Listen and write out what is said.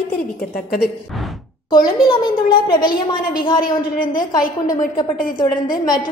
தெரிவிக்கத்தக்கது. கொழும்பில் அமைந்துள்ள பிரபலியமான விகாரை ஒன்றிலிருந்து கைக்குண்டு மீட்கப்பட்டதைத் தொடர்ந்து மற்றும்